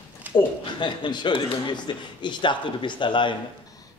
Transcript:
Oh, Entschuldigung, Justine. Ich dachte, du bist allein.